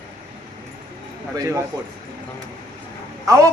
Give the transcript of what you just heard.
ભાઈ ખોટ. આવો.